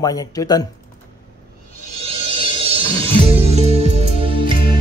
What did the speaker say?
Bài nhạc trữ tình.